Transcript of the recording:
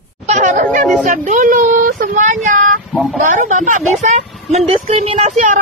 Pak, harusnya di-swab dulu semuanya, baru Bapak bisa mendiskriminasi orang.